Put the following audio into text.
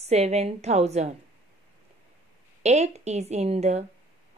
7,000. 8 is in the